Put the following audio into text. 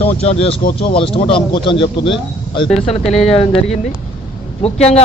వచ్చినట్టు చేసుకోవచ్చు, వాళ్ళ ఇష్టం అమ్ముకోవచ్చు అని చెప్తుంది. అది నిరసన తెలియజేయడం జరిగింది. ముఖ్యంగా.